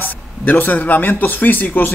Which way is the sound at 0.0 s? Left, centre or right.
Left.